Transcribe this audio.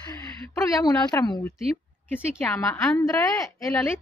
Proviamo un'altra multi che si chiama André e la lettera.